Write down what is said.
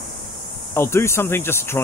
I'll do something just to try